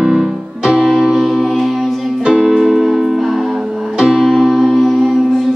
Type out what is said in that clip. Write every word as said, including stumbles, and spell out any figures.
Baby, there's a God, fa, but.